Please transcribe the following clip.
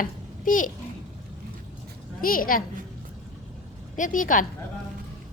พี่ พี่กัน เรียกพี่ก่อน